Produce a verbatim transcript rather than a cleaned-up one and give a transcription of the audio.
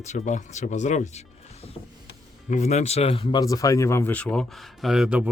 Trzeba, trzeba zrobić. Wnętrze bardzo fajnie Wam wyszło. E, Dobór.